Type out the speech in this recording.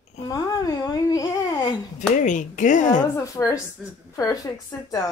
Mommy, muy bien. Very good. That was the first perfect sit down.